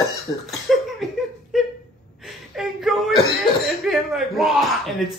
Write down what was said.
And going in and being like, Wah! And it's